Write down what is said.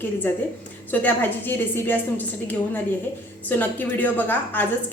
केली जाते. सो त्या भाजीची रेसिपी आज तुमच्यासाठी घेऊन आली आहे. सो नक्की व्हिडिओ बघा आजच.